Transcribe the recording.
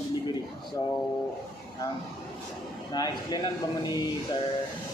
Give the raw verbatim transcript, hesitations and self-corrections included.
Delivery. So, um, na-explainan ba mo ni Sir?